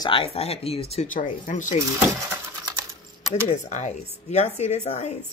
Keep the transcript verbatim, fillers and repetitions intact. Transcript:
Ice, I had to use two trays. Let me show you. Look at this ice. Do y'all see this ice?